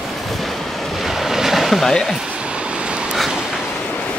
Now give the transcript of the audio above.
なんや。